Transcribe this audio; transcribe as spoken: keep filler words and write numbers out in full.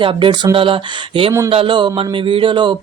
Updates ఉండాలా, ఏముండాలో మనం ఈ వీడియోలో.